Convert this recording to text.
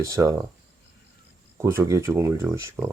구속의 죽음을 주시고.